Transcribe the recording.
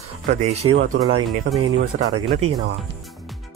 ප්‍රදේශයේ වතුර ලයින් එක මේ නිවසට අරගෙන තියෙනවා.